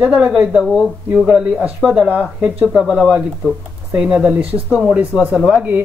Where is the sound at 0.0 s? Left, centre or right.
Centre.